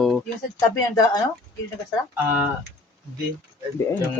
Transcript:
Yung sa tabi ng ano? Gilid ng kalsada? Ah, di. Di eh. Yung